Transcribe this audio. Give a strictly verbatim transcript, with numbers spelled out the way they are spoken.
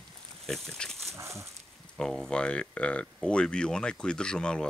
Etnički. Aha. Ovaj, e, ovo je bio onaj koji je držao malu.